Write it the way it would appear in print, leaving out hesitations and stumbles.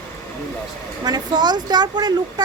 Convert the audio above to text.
মানে ফলস দেওয়ার পরে লুকটা।